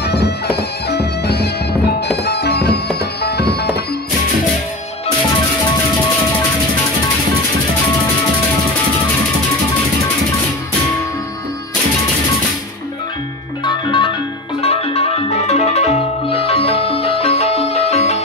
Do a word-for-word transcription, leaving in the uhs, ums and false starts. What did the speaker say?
(no speech)